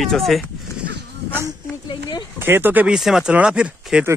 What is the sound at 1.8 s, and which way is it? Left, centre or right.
Speech, left.